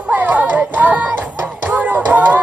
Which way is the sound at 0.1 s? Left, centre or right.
Right.